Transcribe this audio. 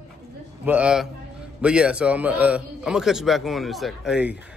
But yeah, so I'm gonna cut you back on in a second. Hey.